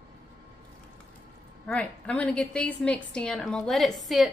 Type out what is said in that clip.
All right, I'm gonna get these mixed in. I'm gonna let it sit